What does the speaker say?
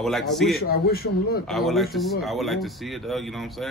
Would like to see it. I wish him luck. I would like to see it, dog. You know what I'm saying?